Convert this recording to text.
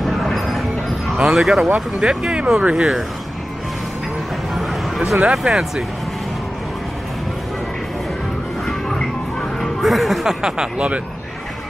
Oh, they got a Walking Dead game over here. Isn't that fancy? Love it.